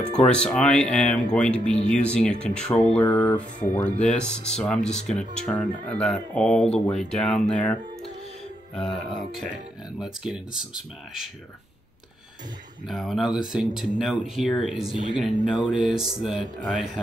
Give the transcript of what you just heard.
Of course, I am going to be using a controller for this, so I'm just going to turn that all the way down there. Okay, and let's get into some Smash here. Now, another thing to note here is that you're going to notice that I